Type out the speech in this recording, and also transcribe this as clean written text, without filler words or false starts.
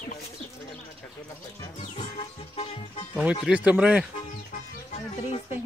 Está muy triste, hombre. Muy triste.